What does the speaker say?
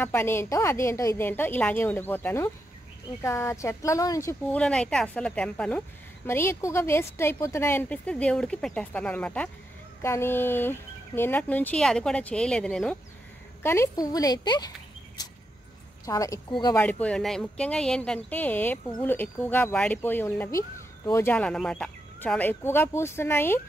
పని ఏంటో అదేంటో ఇదేంటో ఇలాగే ఉండిపోతాను. ఇంకా చెట్లలో నుంచి పువ్వులను అయితే అస్సలు తెంపను. మరీ ఎక్కువగా వేస్ట్ అయిపోతున్నాయి అనిపిస్తే దేవుడికి పెట్టేస్తాను అనమాట. కానీ నిన్నటి నుంచి అది కూడా చేయలేదు నేను. కానీ పువ్వులైతే చాలా ఎక్కువగా వాడిపోయి ఉన్నాయి. ముఖ్యంగా ఏంటంటే పువ్వులు ఎక్కువగా వాడిపోయి ఉన్నవి రోజాలు అన్నమాట. చాలా ఎక్కువగా పూస్తున్నాయి.